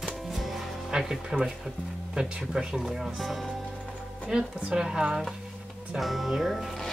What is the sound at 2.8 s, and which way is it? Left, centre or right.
Speech, centre.